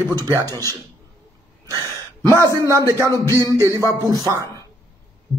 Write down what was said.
People to pay attention. Mazi Nnamdi Kanu being a Liverpool fan.